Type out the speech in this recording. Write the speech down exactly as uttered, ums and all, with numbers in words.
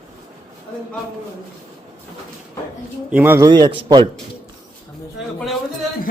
એમાં જોઈ એક્સપર્ટ.